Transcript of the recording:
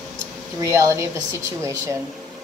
The reality of the situation.